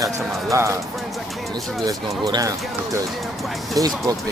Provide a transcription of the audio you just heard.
To my live, and this is where it's gonna go down because Facebook.